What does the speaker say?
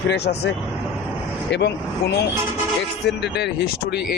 Fresh আছে এবং কোনো এক্সটেন্ডেডের হিস্টোরি।